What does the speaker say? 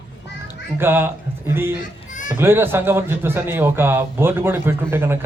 ఇంకా ఇది గ్లోరియా సంఘం అని చెప్పేసి అని ఒక బోర్డు కూడా పెట్టుంటే కనుక.